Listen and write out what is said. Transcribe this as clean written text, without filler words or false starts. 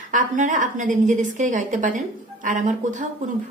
আপনারা আপনাদের নিজেদের স্কেলে গাইতে পারেন। আর আমার কোথাও কোনো